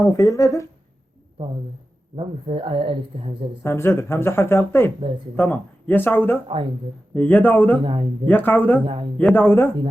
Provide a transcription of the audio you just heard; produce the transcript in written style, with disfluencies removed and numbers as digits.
Fiil nedir? Ta'dır. Lam elifte hemzedir. Hemzedir. Hemze harfi halk değil. Evet. Tamam. Yes'auda, Aynıdır. Yeda'uda, Yine aynıdır. Yeka'uda, Yine aynıdır. Yeda'uda. Yine.